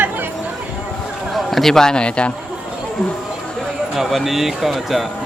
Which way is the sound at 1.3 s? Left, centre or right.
Centre.